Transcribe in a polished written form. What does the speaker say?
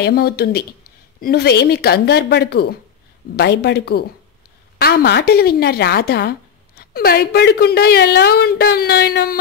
భయమవుతుంది. నువ్వేమి కంగారు పడకు, భయపడకు. ఆ మాటలు విన్న రాధ, భయపడకుండా ఎలా ఉంటాం నాయనమ్మ?